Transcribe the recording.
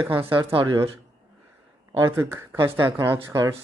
Kanser tarıyor. Artık kaç tane kanal çıkar?